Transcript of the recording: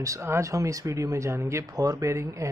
आज हम इस वीडियो में जानेंगे fore bearing.